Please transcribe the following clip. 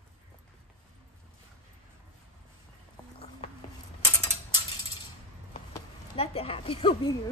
Nothing happened over here.